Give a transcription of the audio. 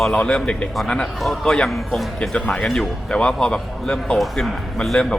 เราเริ่มเด็กๆตอนนั้นอ่ะก็ยังคงเขียนจดหมายกันอยู่ แต่ว่าพอแบบเริ่มโตขึ้นอ่ะมันเริ่มแบบ